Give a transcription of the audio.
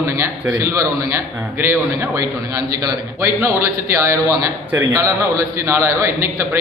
ஒண்ணுங்க, சில்வர் ஒண்ணுங்க, கிரே ஒண்ணுங்க, ஒயிட் ஒண்ணுங்க, 5 கலருங்க. ஒயிட்னா 1,01,000 ரூபாங்க. சரிங்க. கலர்னா 1,04,000 ரூபாய். இன்னைக்கு.